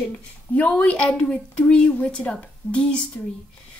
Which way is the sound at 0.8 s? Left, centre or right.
Centre.